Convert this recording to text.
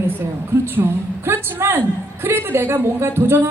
했어요. 그렇죠. 그렇지만 그래도 내가 뭔가 도전.